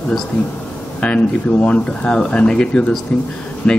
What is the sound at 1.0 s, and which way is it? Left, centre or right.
Speech, left.